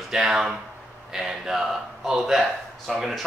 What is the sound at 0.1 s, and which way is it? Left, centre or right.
Speech, centre.